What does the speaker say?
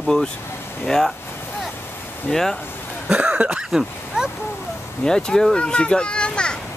Boo-boos. Yeah. Yeah. Yeah, she got.